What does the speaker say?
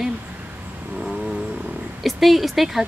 यस्तै यस्तै खालको।